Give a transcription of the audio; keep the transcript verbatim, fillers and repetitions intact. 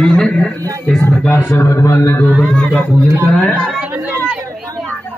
है। इस प्रकार से भगवान ने गोवर्धन का पूजन कराया।